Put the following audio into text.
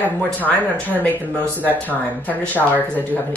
I have more time and I'm trying to make the most of that time. Time to shower because I do have an